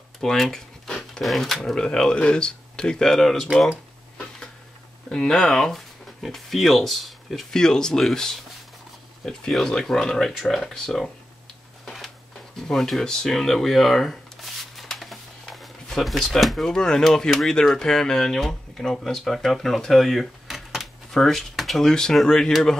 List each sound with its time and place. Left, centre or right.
0.2 s a sound: centre
1.2 s speech: centre
5.1 s speech: centre
5.5 s speech: centre
7.5 s speech: centre
12.5 s a sound: centre
16.3 s speech: centre
16.6 s speech: centre